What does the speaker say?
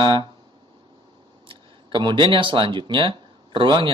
Kemudian yang selanjutnya, ruang yang